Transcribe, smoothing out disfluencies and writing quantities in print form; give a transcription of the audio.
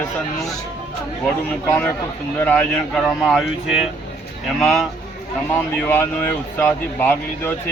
વડુ મુકામે ખૂબ સુંદર આયોજન કરવામાં આવ્યું છે. એમાં તમામ યુવાનોએ ઉત્સાહથી ભાગ લીધો છે.